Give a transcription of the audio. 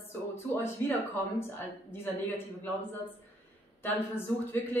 zu euch wiederkommt, dieser negative Glaubenssatz, dann versucht wirklich,